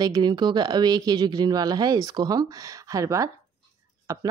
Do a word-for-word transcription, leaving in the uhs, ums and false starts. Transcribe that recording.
Green को होगा। अब एक ये जो ग्रीन वाला है इसको हम हर बार अपना।